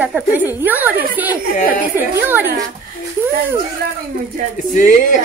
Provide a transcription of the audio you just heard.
Patricia Yuri, sí, Patricia Yuri. Tan chula mi muchacha. Sí.